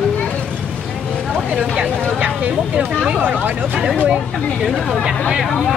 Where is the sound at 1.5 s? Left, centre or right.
Right.